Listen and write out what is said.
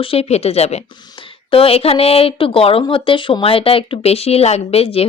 অবশ্যই ফেটে যাবে। তো এখানে একটু গরম হতে সময়টা একটু বেশি লাগবে।